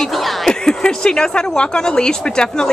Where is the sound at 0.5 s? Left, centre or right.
Centre.